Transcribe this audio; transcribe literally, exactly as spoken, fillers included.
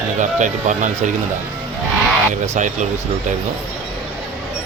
കറക്റ്റായിട്ട് പറഞ്ഞനുസരിക്കുന്നുണ്ടാണ്. ഭയങ്കര രസമായിട്ടുള്ളൊരു സല്യൂട്ടായിരുന്നു.